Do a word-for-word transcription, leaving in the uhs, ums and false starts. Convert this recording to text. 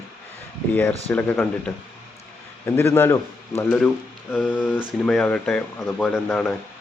ഈ ഹെയർ സ്റ്റൈലൊക്കെ കണ്ടിട്ട്. എന്നിരുന്നാലും നല്ലൊരു സിനിമയാകട്ടെ. അതുപോലെ എന്താണ്.